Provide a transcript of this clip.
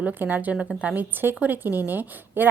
কেনার জন্য কিন্তু আমি ইচ্ছে করে কিনি নে। এর।